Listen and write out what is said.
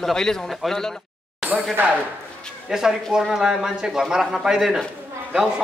अहिले जाउँ, अहिले। ल केटाहरू, यसरी कोरोना लाए मान्छे घरमा राख्न पाइँदैन। गाउँ।